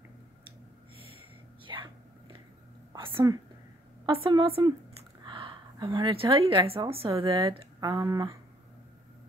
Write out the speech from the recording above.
Yeah. Awesome. Awesome, awesome. I want to tell you guys also that,